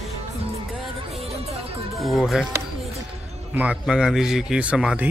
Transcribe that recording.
वो है महात्मा गांधी जी की समाधि।